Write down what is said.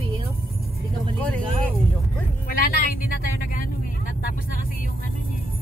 Hindi ka maliligaw. Wala na, hindi na tayo nag-ano eh. Tapos na kasi yung ano niya eh.